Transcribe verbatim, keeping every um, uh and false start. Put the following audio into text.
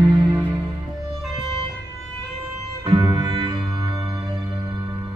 (no speech)